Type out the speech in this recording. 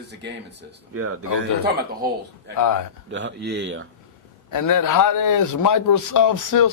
It's a gaming system. Yeah, the game. We're talking about the whole. All right. Yeah. And that hot ass Microsoft system.